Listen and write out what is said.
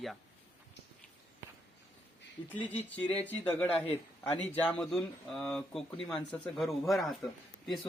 या इथली जी चिऱ्याची दगड आहेत आणि ज्यामधून कोकणी माणसाचं घर उभं राहतं ते.